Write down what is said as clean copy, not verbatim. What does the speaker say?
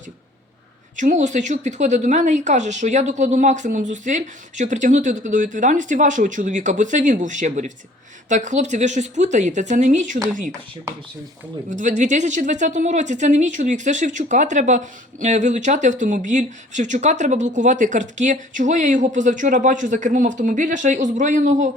Чому Осадчук підходить до мене і каже, що я докладу максимум зусиль, щоб притягнути до відповідальності вашого чоловіка, бо це він був в Щеборівці. Так, хлопці, ви щось путаєте, це не мій чоловік. Ще коли? В 2020 році це не мій чоловік, це Шевчука треба вилучати автомобіль, Шевчука треба блокувати картки. Чого я його позавчора бачу за кермом автомобіля, ще й озброєного?